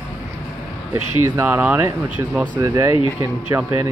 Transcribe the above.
If she's not on it, which is most of the day, you can jump in.